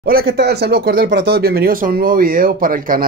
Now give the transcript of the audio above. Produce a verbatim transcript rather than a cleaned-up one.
Hola, ¿qué tal? Saludo cordial para todos, bienvenidos a un nuevo video para el canal.